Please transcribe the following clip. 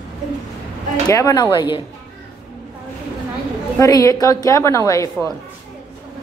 क्या बना हुआ है ये? अरे ये क्या बना हुआ है? A for?